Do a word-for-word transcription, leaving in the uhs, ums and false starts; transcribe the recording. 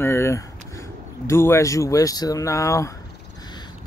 Or do as you wish to them now.